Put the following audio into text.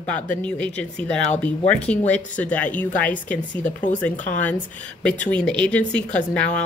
About the new agency that I'll be working with so that you guys can see the pros and cons between the agency, because now